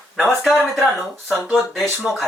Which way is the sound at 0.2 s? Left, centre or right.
Centre.